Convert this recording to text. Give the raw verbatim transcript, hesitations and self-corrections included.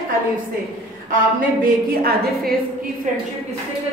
अलिफ से। आपने बे की आधे फेस की फ्रेंडशिप किससे?